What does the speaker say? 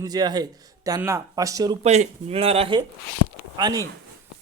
जे आहेत त्यांना 500 रुपये मिळणार आहेत आणि.